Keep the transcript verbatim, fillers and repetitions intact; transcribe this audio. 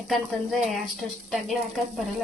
ಯಾಕಂತಂದರೆ ಅಷ್ಟಷ್ಟು ಅಗಲ ಹಾಕಕ್ಕೆ ಬರಲ್ಲ.